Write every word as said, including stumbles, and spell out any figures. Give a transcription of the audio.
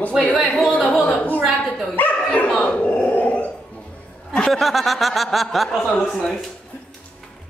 Wait, wait, hold up, hold up. Who wrapped it though? You or your mom? That's why it looks nice.